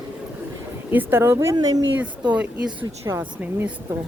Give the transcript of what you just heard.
І старовинне місто, і сучасне місто.